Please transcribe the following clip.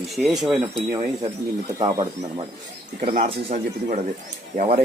విశేషమైన పుణ్యమై నిన్ను కాపాడుతుంది అనమాట. ఇక్కడ నరసింహస్వామి చెప్పింది కూడా అదే. ఎవరైతే